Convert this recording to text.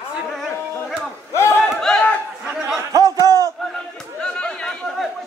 Thok, thok.